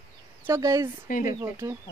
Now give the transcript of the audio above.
So guys, hivyo tu.